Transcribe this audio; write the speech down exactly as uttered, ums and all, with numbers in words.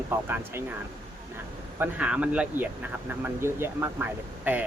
ต่อการใช้งานนะปัญหามันละเอียดนะครับนะมันเยอะแยะมากมายเลยแต่